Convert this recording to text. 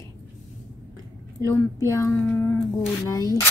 Lumpiang gulay.